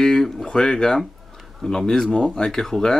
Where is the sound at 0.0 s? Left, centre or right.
Centre.